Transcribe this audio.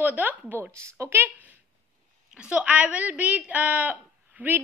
The boats. Okay, so I will be reading.